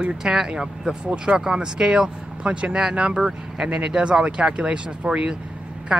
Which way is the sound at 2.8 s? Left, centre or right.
Right.